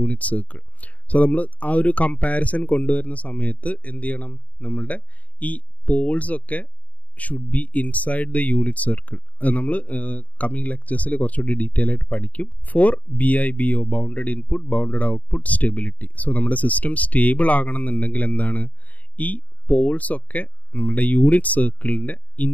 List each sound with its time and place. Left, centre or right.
0.0 s speech: left